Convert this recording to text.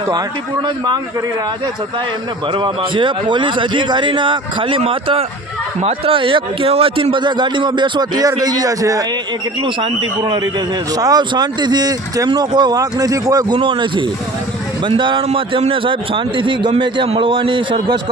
તો શાંતિપૂર્ણ જ માંગ કરી રહ્યા છે, છતાંય એમને ભરવામાં જે પોલીસ અધિકારીના ખાલી માત્ર માત્ર એક કહેવાથી બધા ગાડીમાં બેસવા તૈયાર થઈ ગયા છે. એ કેટલું શાંતિપૂર્ણ રીતે છે જો. સાવ શાંતિથી, તેમનો કોઈ વાંક નથી, કોઈ ગુનો નથી. બંધારણમાં તેમને સાહેબ શાંતિથી ગમે ત્યાં મળવાની સરઘસ.